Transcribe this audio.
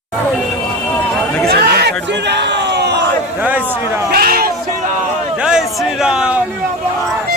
দেখি, সাইড। জয় শ্রীরাম, জয় শ্রীরাম।